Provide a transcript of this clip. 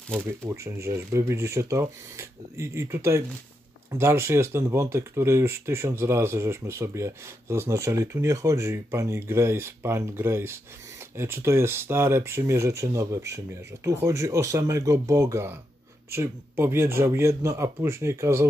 Mówi uczyń rzeźby. Widzicie to? I tutaj dalszy jest ten wątek, który już 1000 razy żeśmy sobie zaznaczali. Tu nie chodzi, pani Grace, pan Grace, czy to jest stare przymierze, czy nowe przymierze. Tu chodzi o samego Boga. Czy powiedział jedno, a później kazał